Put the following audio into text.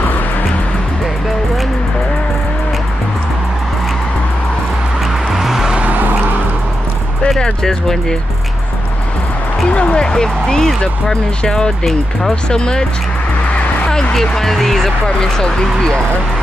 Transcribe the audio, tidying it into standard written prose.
There go one bus. But I just wonder, you know what, if these apartments, you all, didn't cost so much, I'll get one of these apartments over here.